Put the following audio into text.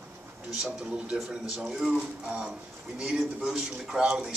Do something a little different in the zone. We needed the boost from the crowd, and they